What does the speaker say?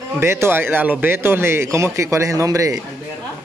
Beto, a los Betos, ¿cómo es que, cuál es el nombre?